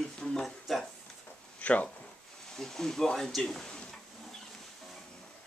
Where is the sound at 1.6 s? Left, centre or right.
Left.